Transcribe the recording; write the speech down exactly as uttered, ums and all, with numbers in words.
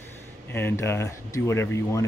and uh, do whatever you want.